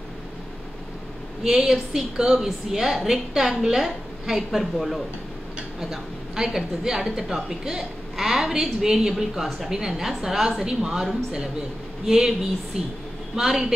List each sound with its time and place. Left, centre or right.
1.4 s a woman's voice: centre
12.1 s a woman's voice: centre